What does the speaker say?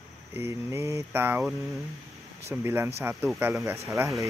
Ini tahun 91 kalau nggak salah loh.